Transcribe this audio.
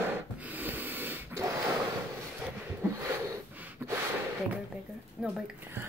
Bigger, bigger. No, bigger.